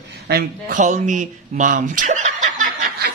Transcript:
I'm call me mom.